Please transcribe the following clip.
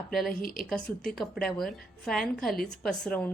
आपल्याला ही एका सुती कपड्यावर फॅन खालीच पसरवून.